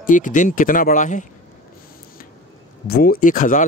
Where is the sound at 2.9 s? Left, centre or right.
Left.